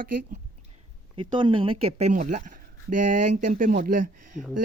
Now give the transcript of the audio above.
กิ๊ก อีกต้นหนึ่งนะเก็บไปหมดละ แดงเต็มไปหมดเลย